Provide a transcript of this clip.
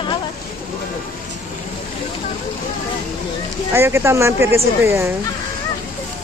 Ayo kita mampir di situ ya.